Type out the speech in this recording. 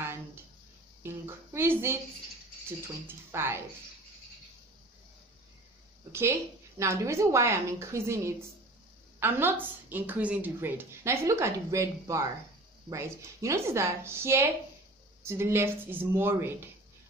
And increase it to 25. Okay, now the reason why I'm increasing it, I'm not increasing the red. Now if you look at the red bar, right, you notice that here to the left is more red.